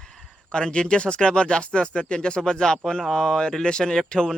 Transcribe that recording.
कारण ज्यांचे सबस्क्रायबर जास्त असतात त्यांच्यासोबत जर आपण रिलेशन एक ठेवून.